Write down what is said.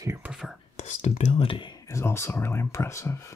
you prefer. The stability is also really impressive.